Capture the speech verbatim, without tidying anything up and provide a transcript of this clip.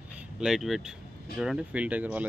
Light weight చూడండి, feel tiger వాళ్ళ.